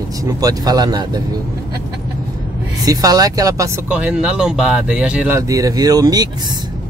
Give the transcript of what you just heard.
Não pode falar nada, viu? Se falar que ela passou correndo na lombada e a geladeira virou mix.